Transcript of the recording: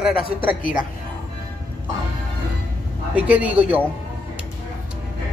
Relación tranquila. ¿Y qué digo yo?